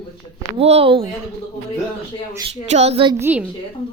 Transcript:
Воу! Я не буду говорити, тому що я вообще. Що за дім? Я там.